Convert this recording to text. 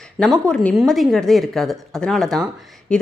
நமக்கு ஒரு நிம்மதிங்கிறதே இருக்காது. அதனால தான்.